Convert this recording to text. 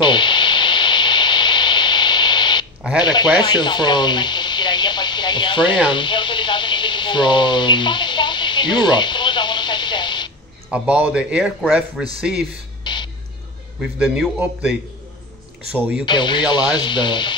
So I had a question from a friend from Europe about the aircraft received with the new update. So you can realize the